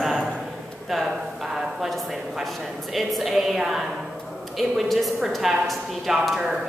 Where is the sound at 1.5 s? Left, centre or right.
Centre.